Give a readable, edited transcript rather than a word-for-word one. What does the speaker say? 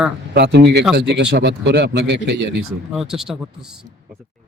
প্রাথমিক একটা জিজ্ঞাসাবাদ করে আপনাকে একটা ইয়ে দিছে। চেষ্টা করতেছি।